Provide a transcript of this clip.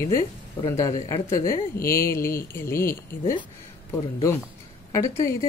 இது பொருந்தாது. அடுத்தது ஏலி எலி, இது பொருந்தும். அடுத்து இது.